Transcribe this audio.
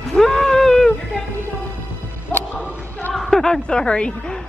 You're getting me so stop. I'm sorry.